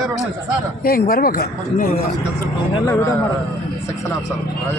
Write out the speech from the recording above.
ಏ, ಹಿಂಗೆ ಬರ್ಬೇಕು. ಎಲ್ಲ ವಿಡಿಯೋ ಮಾಡೋದು. Section officer.